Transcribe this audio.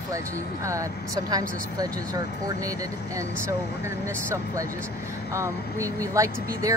Fledging. Sometimes those fledges are coordinated, and so we're going to miss some fledges. We like to be there.